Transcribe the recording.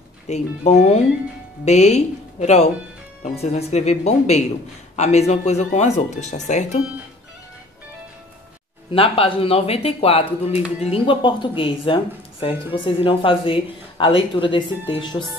Tem bombeiro. Então, vocês vão escrever bombeiro. A mesma coisa com as outras, tá certo? Na página 94 do livro de Língua Portuguesa, certo? Vocês irão fazer a leitura desse texto.